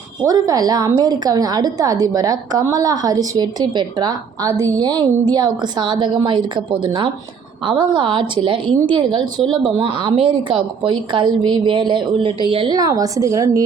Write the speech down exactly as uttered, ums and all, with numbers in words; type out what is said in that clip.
ஒருவேளை அமெரிக்காவின் அடுத்த அதிபராக கமலா ஹாரிஸ் வெற்றி பெற்றால் அது ஏன் இந்தியாவுக்கு சாதகமாக இருக்க போகுதுன்னா, அவங்க ஆட்சியில் இந்தியர்கள் சுலபமாக அமெரிக்காவுக்கு போய் கல்வி, வேலை உள்ளிட்ட எல்லா வசதிகளும்.